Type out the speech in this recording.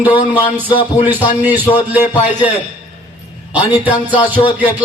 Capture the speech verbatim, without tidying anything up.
दोन माणसं पोलिसांनी शोधले पाहिजेत आणि त्यांचा शोध घेतला.